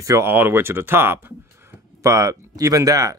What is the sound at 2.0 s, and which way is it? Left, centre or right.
Speech, right.